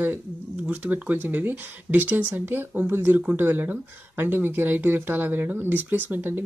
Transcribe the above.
గుర్తుపెట్టుకోవాల్సిండేది, distance అంటే వంపులు తిరుక్కుంటూ వెళ్ళడం, అంటే మీకు రైట్ లెఫ్ట్ అలా వెళ్ళడం. డిస్ప్లేస్మెంట్ అంటే